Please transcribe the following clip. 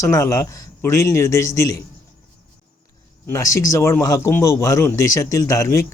शासनाला पुढील निर्देश दिले. नाशिकजवळ महाकुंभ उभारून देशातील धार्मिक.